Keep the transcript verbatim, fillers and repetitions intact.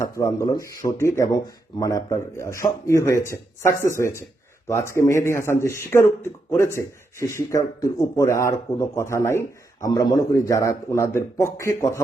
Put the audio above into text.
ছাত্র আন্দোলন সঠিক এবং মানে আপনার সব ই হয়েছে, সাকসেস হয়েছে। তো আজকে মেহেদী হাসান যে স্বীকারোক্তি করেছে, সেই স্বীকারোক্তির উপরে আর কোনো কথা নাই। আমরা মনে করি যারা ওনাদের পক্ষে কথা।